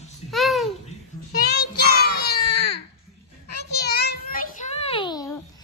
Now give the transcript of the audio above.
Hey, thank you. Thank you every time.